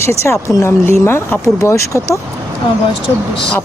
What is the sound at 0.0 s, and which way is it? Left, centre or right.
A woman's voice, left.